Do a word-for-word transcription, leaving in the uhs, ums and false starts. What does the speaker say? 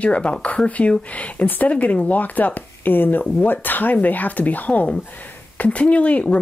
About curfew, instead of getting locked up in what time they have to be home, continually.